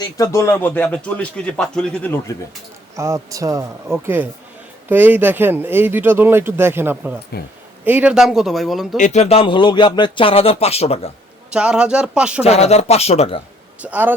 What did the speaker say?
একটা দোলনার মধ্যে আপনি 40 KG 45 KG load নেবেন। আচ্ছা, ওকে। তো এই দেখেন, এই দুইটা দোলনা একটু দেখেন আপনারা। এইটার দাম কত ভাই বলেন তো? এটার দাম হলো গিয়ে আপনার 4500 টাকা। 4500 টাকা। 4500 টাকা।